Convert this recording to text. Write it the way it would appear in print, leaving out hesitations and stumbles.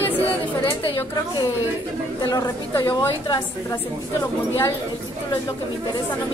Ha sido diferente, yo creo que, te lo repito, yo voy tras el título mundial, el título es lo que me interesa, no me